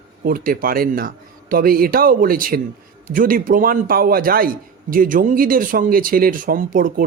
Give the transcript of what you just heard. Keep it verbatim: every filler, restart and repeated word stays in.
করতে পারেন না। তবে এটাও বলেছেন, যদি প্রমাণ পাওয়া যায় যে জঙ্গিদের সঙ্গে ছেলের সম্পর্ক।